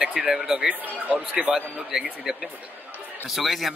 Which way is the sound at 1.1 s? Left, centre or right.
Right.